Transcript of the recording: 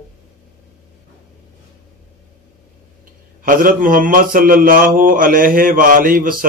हज़रत मोहम्मद सल्लल्लाहु अलैहि।